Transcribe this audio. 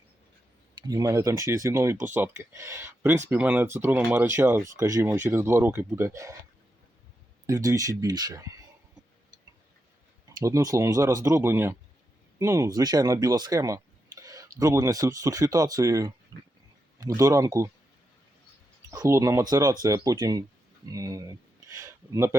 І в мене там ще є і нові посадки. В принципі, в мене цитрону марача, скажімо, через 2 роки буде вдвічі більше. Одним словом, зараз дроблення. Ну, звичайна біла схема. Дроблення з сульфітацією до ранку, холодна мацерація, потім на